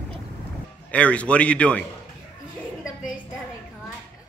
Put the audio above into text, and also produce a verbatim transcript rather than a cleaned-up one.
Aries, what are you doing? Eating the fish that I caught.